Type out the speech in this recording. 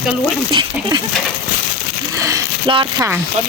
ก็ร่วง รอดค่ะ